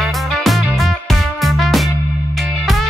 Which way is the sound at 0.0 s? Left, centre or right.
Centre.